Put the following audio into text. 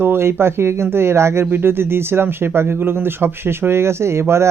তো এই পাখি কিন্তু এর আগের ভিডিওতে দিয়েছিলাম, সেই পাখিগুলো কিন্তু সব শেষ হয়ে গেছে। এবারে।